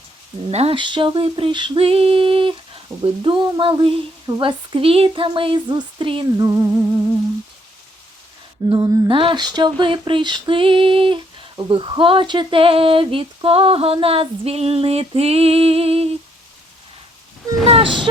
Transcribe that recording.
Нащо ви прийшли? Ви думали, вас квітами зустрінуть. Ну, нащо ви прийшли? Ви хочете від кого нас звільнити? Нащо?